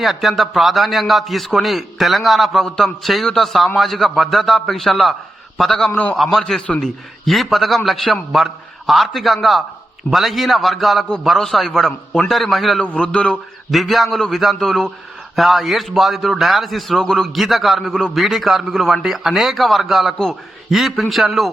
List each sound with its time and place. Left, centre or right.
0.0 s a man's voice: centre
6.7 s speech: centre
7.3 s a man's voice: centre
12.8 s a man's voice: left
13.7 s a man's voice: centre